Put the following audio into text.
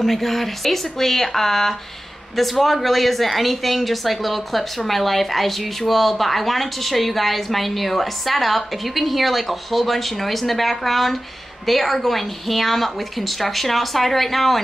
Oh my god. Basically, this vlog really isn't anything, just like little clips from my life as usual, but I wanted to show you guys my new setup. If you can hear like a whole bunch of noise in the background, they are going ham with construction outside right now.